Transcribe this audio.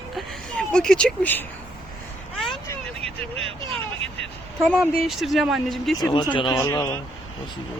Bu küçükmüş. Tamam, değiştireceğim anneciğim. Getirdim Ama sana. canavarlar var. Nasıl gidiyor?